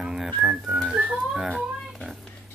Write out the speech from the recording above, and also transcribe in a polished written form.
Tanten. Nej.